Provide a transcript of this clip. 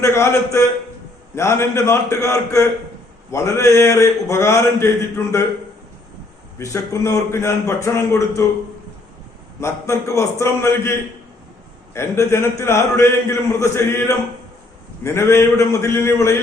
കാലത്ത് ഞാൻ എന്റെ നാട്ടുകാർക്ക് വളരെയേറെ ഉപകാരം ചെയ്തിട്ടുണ്ട്. വിശക്കുന്നവർക്ക് ഞാൻ ഭക്ഷണം കൊടുത്തു, നഗ്നർക്ക് വസ്ത്രം നൽകി. എന്റെ ജനത്തിൽ ആരുടെയെങ്കിലും മൃതശരീരം നിനവേയുടെ മതിലിന് വിളയിൽ